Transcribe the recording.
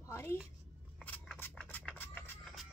Potty?